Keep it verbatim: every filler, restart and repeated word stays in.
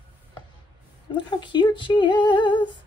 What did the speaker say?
Look how cute she is.